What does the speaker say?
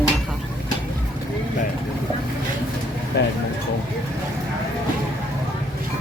อะค่ะ 8 โมงตรง